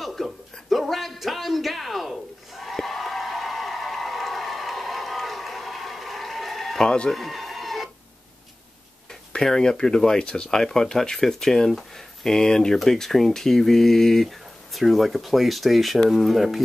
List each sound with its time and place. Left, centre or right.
0.0 s a sound: centre
7.1 s chicken: centre
9.3 s speech: centre